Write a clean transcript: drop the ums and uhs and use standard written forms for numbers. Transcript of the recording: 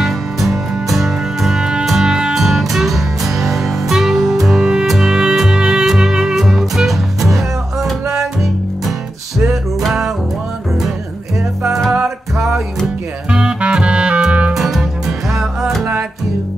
How unlike me to sit around wondering if I ought to call you again. How unlike you.